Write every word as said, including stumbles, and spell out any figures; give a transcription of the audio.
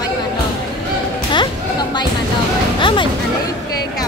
ហ៎ ក៏បីម្ដង អើមិន អានេះគេកា